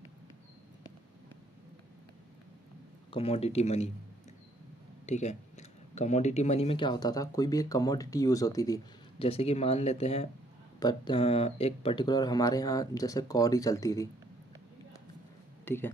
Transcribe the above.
Commodity money, ठीक है। Commodity money में क्या होता था, कोई भी एक कमोडिटी यूज़ होती थी। जैसे कि मान लेते हैं पर एक पर्टिकुलर हमारे यहाँ जैसे कौड़ी चलती थी, ठीक है।